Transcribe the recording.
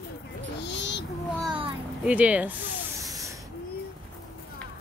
Big one. It is.